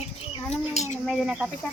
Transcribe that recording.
నానమ్మ, ఏదైనా కథ.